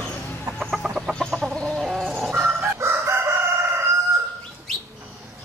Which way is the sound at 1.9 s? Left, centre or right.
Centre.